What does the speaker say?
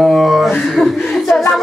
Cioè,